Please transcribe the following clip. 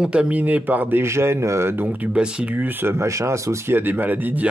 Contaminé par des gènes donc du Bacillus machin associé à des maladies.